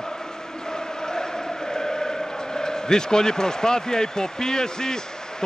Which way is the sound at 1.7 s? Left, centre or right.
Centre.